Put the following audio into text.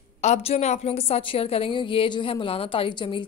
अब जो मैं आप लोगों के साथ शेयर करेंगी ये जो है मौलाना तारिक जमील।